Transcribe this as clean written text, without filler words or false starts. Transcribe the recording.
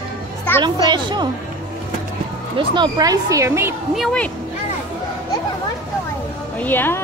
Walang presyo. There's no price here. Mate, Mia, wait. There's a one toy. Oh, yeah.